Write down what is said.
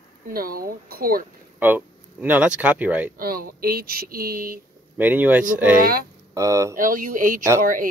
No, Corp. Oh, no, that's copyright. Oh, H-E. Made in USA. L-U-H-R-A.